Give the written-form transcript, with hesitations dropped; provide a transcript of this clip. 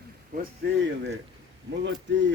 Косили, молотили.